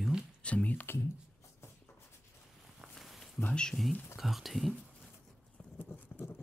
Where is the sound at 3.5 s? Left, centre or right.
Centre.